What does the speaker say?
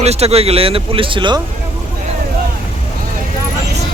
পুলিশটা কই গেল? এখানে পুলিশ ছিল।